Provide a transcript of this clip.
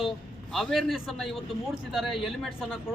Awareness ಅನ್ನ ಇವತ್ತು ಮೂಡಿಸಿದ್ದಾರೆ, ಹೆಲ್ಮೆಟ್ಸ್ ಅನ್ನ.